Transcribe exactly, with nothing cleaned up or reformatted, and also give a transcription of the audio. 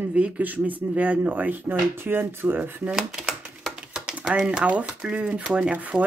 Weg geschmissen werden, euch neue Türen zu öffnen. Ein Aufblühen von Erfolg.